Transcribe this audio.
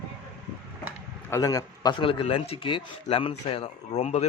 அதுதாங்க பசங்களுக்கு லஞ்சுக்கு லெமன் சாதம் ரொம்பவே.